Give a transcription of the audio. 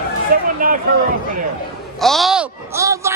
Someone knock her off of there. Oh! Oh my.